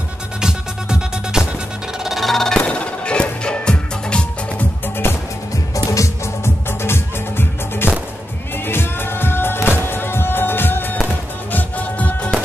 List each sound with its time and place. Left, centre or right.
0.4 s music: centre
2.0 s music: centre
5.9 s music: left